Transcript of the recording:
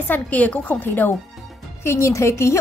Săn kia cũng không thấy đâu. Khi nhìn thấy ký hiệu.